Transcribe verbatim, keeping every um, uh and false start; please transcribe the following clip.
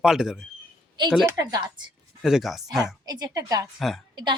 পাল্টে দেবে। তাহলে- এই যে একটা গাছ, এই যে গাছ, হ্যাঁ। এই যে একটা গাছ, হ্যাঁ। এই।